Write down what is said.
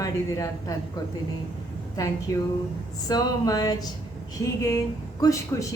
ಮಾಡಿದ್ದೀರಾ ಅಂತ ಅಂದ್ಕೋತೀನಿ. Thank you so much. ಹೀಗೆ ಖುಷಿ ಖುಷಿ.